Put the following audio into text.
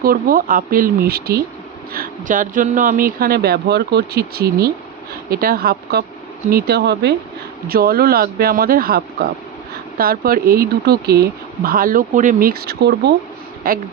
করব আপেল মিষ্টি, যার জন্য আমি এখানে ব্যবহার করছি চিনি। এটা হাফ কাপ নিতে হবে, জলও লাগবে আমাদের হাফ কাপ। তারপর এই দুটোকে ভালো করে মিক্সড করব।